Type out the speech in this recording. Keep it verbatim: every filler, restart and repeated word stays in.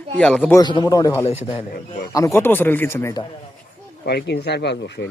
ই আলাদা বয়স তো মোটামুটি ভালো হয়েছে তাহলে। আমি কত বছর হল কিনছেন এটা? পরে কিনছে চার পাঁচ বছর।